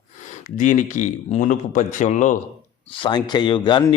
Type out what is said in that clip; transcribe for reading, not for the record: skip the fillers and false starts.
దీనికి మునుపు పద్యంలో సాంఖ్యయోగాన్ని